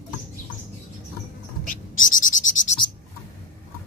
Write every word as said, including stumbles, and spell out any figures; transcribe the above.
(no speech)